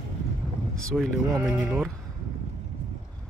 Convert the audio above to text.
Soile oamenilor.